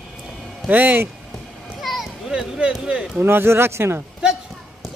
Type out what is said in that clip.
এই দূরে দূরে দূরে, ও নজর রাখছে না।